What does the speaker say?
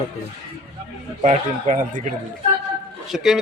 पाठवून कोणाला तिकडे दिले. शेतकरी.